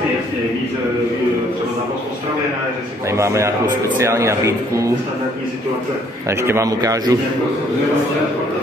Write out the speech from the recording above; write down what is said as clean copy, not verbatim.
Tady máme nějakou speciální nabídku. A ještě vám ukážu.